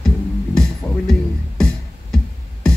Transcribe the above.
Before we leave.